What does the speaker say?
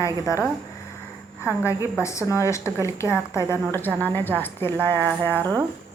ಆಗಿದ್ದಾರೆ. ಹಾಗಾಗಿ ಬಸ್ಸನ್ನು ಎಷ್ಟು ಗಲಿಕೆ ಆಗ್ತಾಯಿದೆ ನೋಡ್ರಿ, ಜನನೇ ಜಾಸ್ತಿ ಇಲ್ಲ ಯಾರು.